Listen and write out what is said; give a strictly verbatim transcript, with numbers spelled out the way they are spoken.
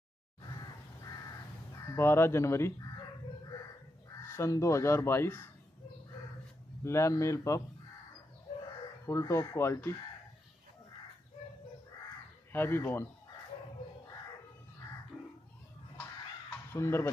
बारह जनवरी सन दो हज़ार बाईस, lab male pup, full top quality, heavy bone, सुंदर।